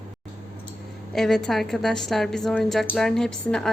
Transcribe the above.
Evet arkadaşlar, biz oyuncakların hepsini